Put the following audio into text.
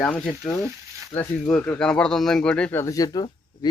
జామ చెట్టు ప్లస్ ఇదిగో ఇక్కడ కనపడుతుంది ఇంకోటి పెద్ద చెట్టు.